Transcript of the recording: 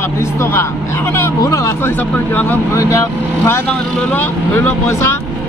20 টকা। মানে বহুত লাষ্টৰ হিচাপ কৰি কিমান হয়। মুঠতে এতিয়া ভৰাই যাওঁ, এইটো লৈ লোৱা, ধৰি লোৱা পইচা।